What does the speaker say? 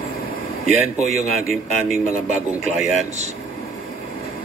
Yan po yung aming mga bagong clients.